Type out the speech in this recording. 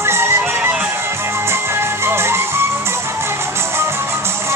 (no speech)